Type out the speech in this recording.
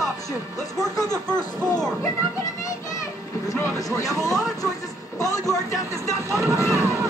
Option. Let's work on the first four. You're not gonna make it! There's no other choice. We have a lot of choices. Falling to our death is not one of them.